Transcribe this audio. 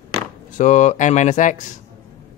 So n minus x.